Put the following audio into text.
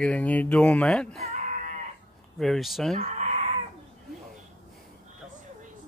Get a new doormat very soon.